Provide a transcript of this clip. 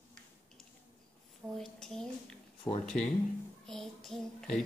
14, 14, 18,